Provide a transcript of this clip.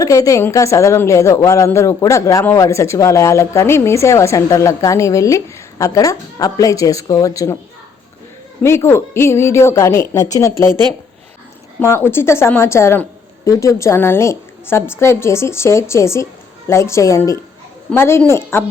ఎవరికైతే ఇంకా సదరం లేదో వారందరూ కూడా గ్రామ వార్డు సచివాలయాలకు కానీ మీ సేవా సెంటర్లకు కానీ వెళ్ళి అక్కడ అప్లై చేసుకోవచ్చును. మీకు ఈ వీడియో కానీ నచ్చినట్లయితే మా ఉచిత సమాచారం యూట్యూబ్ ఛానల్ని సబ్స్క్రైబ్ చేసి, షేర్ చేసి, లైక్ చేయండి. మరిన్ని.